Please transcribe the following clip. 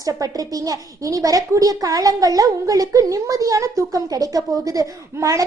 கஷ்டப்பட்டிருப்பீங்க. இனி வரக்கூடிய காலங்கள்ல உங்களுக்கு நிம்மதியான தூக்கம் கிடைக்க போகுது. மன